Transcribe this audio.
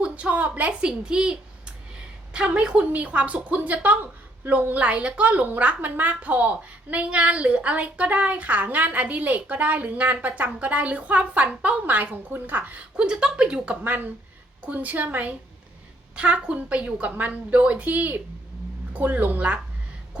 คุณชอบและสิ่งที่ ทำให้คุณมีความสุขคุณจะต้องหลงไหลแล้วก็หลงรักมันมากพอ ในงานหรืออะไรก็ได้ค่ะ งานอดิเรกก็ได้หรืองานประจำก็ได้ หรือความฝันเป้าหมายของคุณค่ะ คุณจะต้องไปอยู่กับมัน คุณเชื่อไหม ถ้าคุณไปอยู่กับมันโดยที่ คุณหลงรัก